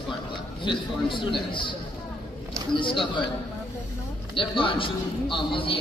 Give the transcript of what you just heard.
Fifth form students, and discovered they've gone through almost the